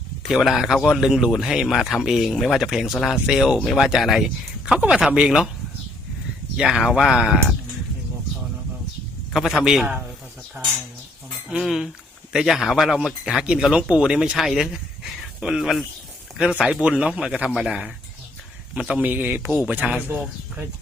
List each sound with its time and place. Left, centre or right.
0.2 s speech: centre
6.6 s speech: centre
9.3 s speech: centre
11.6 s speech: centre